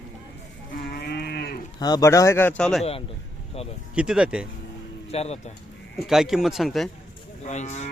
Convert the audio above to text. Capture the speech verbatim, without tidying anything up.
हा बडा आहे का चालू आहे? चालू आहे. किती जाते? चार जात. काय किंमत सांगताय? ऐंशी.